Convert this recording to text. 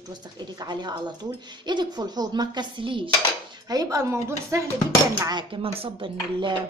توسخ إيدك عليها على طول، إيدك في الحوض ما تكسليش، هيبقى الموضوع سهل جدا معاك. ما نصب.